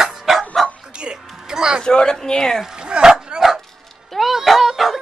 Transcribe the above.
Go get it. Come on. Throw it up in the air. Come on, throw it. Throw it, Bill. Throw the